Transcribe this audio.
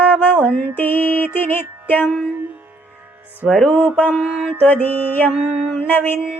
भवन्तीति नित्यं स्वरूपं त्वदीयं न.